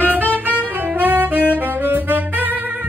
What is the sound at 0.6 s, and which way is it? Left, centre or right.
Saxophone, right.